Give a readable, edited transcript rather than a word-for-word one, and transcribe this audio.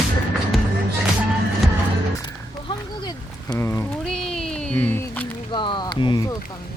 한국의 놀이기구가 없어졌다는.